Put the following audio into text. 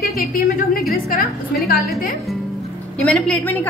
Cake tin में जो हमने ग्रीस करा उसमें निकाल लेते हैं। ये मैंने प्लेट में निकाल।